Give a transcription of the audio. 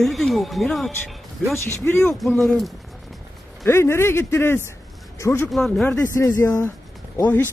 De yok Miraç. Miraç hiçbiri yok bunların. Hey nereye gittiniz? Çocuklar neredesiniz ya? O hiç.